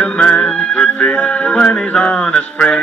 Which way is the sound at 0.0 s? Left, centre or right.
Left.